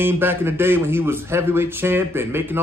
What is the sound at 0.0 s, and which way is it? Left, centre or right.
Speech, centre.